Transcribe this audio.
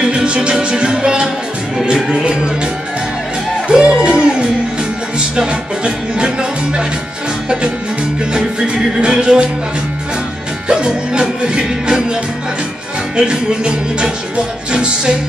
So just you are girl. Ooh, don't stop thinking of me. I don't make me feel this way. Come on over here and love me. You know just what to say.